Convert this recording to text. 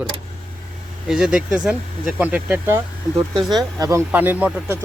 এই যে দেখতেছেন যে কন্ট্রাক্টরটা ধরতেছে এবং পানির মোটরটা।